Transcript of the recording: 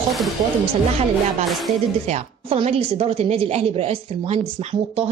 خاطب القوات المسلحة للعب على استاد الدفاع. حصل مجلس إدارة النادي الأهلي برئاسة المهندس محمود طاهر.